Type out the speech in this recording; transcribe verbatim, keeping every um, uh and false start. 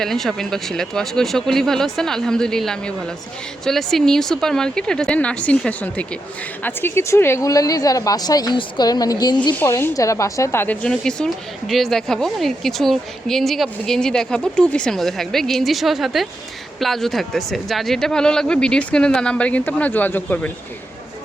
Channel shopping বক্সিলা। তো আশা করি সকলেই ভালো আছেন। আলহামদুলিল্লাহ, আমিও ভালো আছি। চলে আসছি new super market, এটা নার্সিং ফ্যাশন থেকে। আজকে কিছু রেগুলারলি যারা বাসায় ইউজ করেন, মানে গেঞ্জি পরেন যারা বাসায়, তাদের জন্য কিছু ড্রেস দেখাবো, মানে কিছু গেঞ্জি গেঞ্জি দেখাবো। টু পিসের মধ্যে থাকবে, গেঞ্জি সহ সাথে প্লাজো থাকতেছে। যার যেটা ভালো লাগবে, ভিডিও স্ক্রিনে দেওয়া নাম্বারে কিন্তু আপনারা যোগাযোগ করবেন।